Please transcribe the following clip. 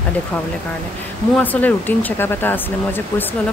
দেখুৱাবলৈ কাৰণে। মোৰ আচলতে ৰুটিন চেকআপ এটা আছিলে, মই যে কৈছিলোঁ অলপ।